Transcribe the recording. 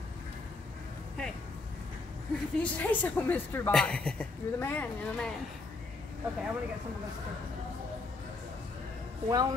Hey, if you say so, Mr. Bot. You're the man, you're the man. Okay, I'm gonna get some of this. Well.